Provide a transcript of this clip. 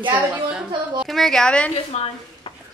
Gavin, you want to tell the vlog? Come here, Gavin. Here's mine.